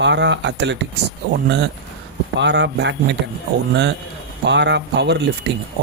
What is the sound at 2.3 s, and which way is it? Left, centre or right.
Speech, right.